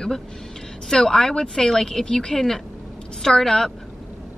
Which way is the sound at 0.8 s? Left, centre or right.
Centre.